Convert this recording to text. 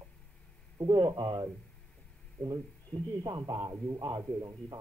不过我们实际上把 UR 这个东西放。